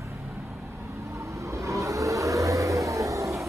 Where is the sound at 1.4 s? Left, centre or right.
Right.